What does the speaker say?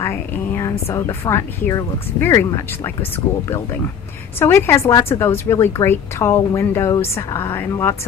And so the front here looks very much like a school building. So it has lots of those really great tall windows and lots